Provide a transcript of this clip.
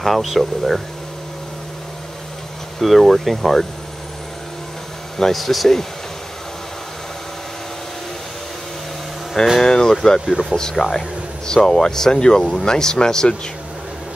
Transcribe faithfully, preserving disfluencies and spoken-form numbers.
House over there. So they're working hard. Nice to see. And look at that beautiful sky. So I send you a nice message.